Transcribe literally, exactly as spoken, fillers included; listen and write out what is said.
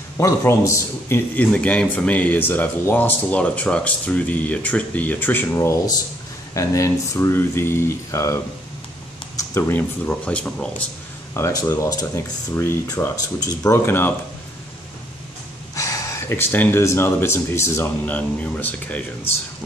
One of the problems in, in the game for me is that I've lost a lot of trucks through the, attri- the attrition rolls and then through the, uh, the, re- the replacement rolls. I've actually lost, I think, three trucks, which has broken up extenders and other bits and pieces on uh, numerous occasions.